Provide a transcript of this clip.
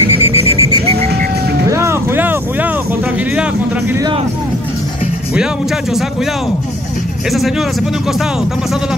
Cuidado, cuidado, cuidado, con tranquilidad, con tranquilidad. Cuidado, muchachos, cuidado. Esa señora se pone a un costado, están pasando las